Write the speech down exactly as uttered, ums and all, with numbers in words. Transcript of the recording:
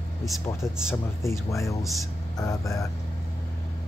We spotted some of these whales are the.